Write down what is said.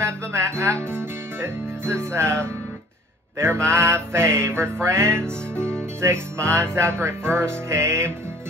They're my favorite friends. 6 months after I first came.